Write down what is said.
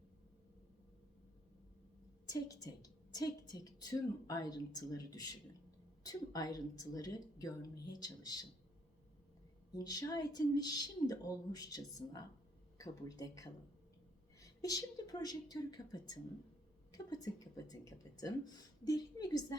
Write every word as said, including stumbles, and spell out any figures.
Tek tek, tek tek tüm ayrıntıları düşünün. Tüm ayrıntıları görmeye çalışın. İnşa edin ve şimdi olmuşçasına kabulde kalın. Ve şimdi projektörü kapatın. Kapatın, kapatın, kapatın. Derin ve güzel.